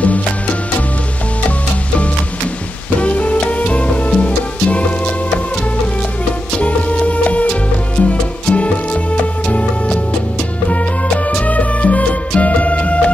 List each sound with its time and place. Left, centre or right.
0.0 s music: left
3.0 s music: left
6.6 s music: left
10.7 s music: left